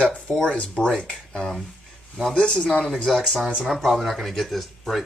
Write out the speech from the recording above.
Step 4 is brake. Now this is not an exact science, and I'm probably not going to get this brake